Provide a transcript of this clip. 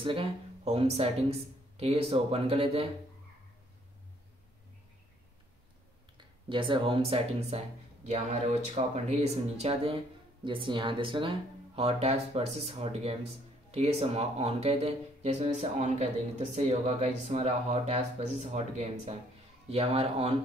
लिखा है home settings, ठीक है, इसे ओपन कर लेते हैं। जैसे होम सेटिंग्स है, ये हमारे हो चुका ओपन, ठीक है। इसमें नीचे आते हैं, जैसे यहाँ देख लगा है hot apps versus hot games, ठीक है, इसे हम ऑन कर दें। जैसे इसे ऑन कर देंगे तो इससे होगा गाइस, जिसमें हमारा hot apps versus hot games है, ये हमारा ऑन।